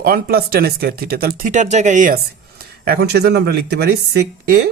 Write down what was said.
One plus tan square theta। তাহলে থিটার জায়গায় এ আছে এখন, সেজন্য আমরা লিখতে পারি সেক এ।